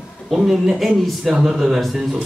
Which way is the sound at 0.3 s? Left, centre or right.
Centre.